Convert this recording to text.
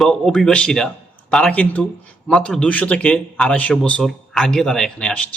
বা অভিবাসীরা, তারা কিন্তু মাত্র 200 থেকে 250 বছর আগে তারা এখানে আসছে।